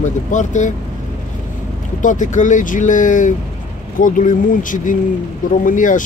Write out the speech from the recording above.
Mai departe. Cu toate că legile codului muncii din România.